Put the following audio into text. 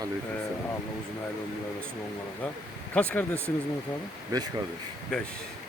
Aleykümselam. Allah uzun hayırlı ömürler versin onlara da. Kaç kardeşsiniz Mehmet abi? Beş kardeş. 5.